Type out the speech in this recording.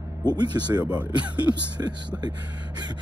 What we can say about it? It's like,